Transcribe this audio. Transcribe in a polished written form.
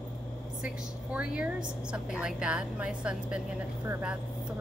6, 4 years, something like that. My son's been in it for about